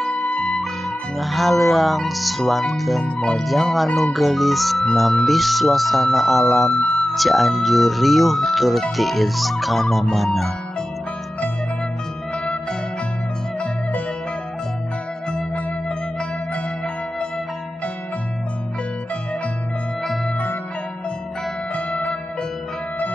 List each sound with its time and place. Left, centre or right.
0.1 s music: left
0.5 s speech: centre
3.1 s speech: left
3.3 s speech: centre
21.7 s music: left